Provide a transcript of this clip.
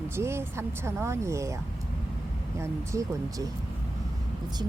3,000원이에요. 연지곤지. 이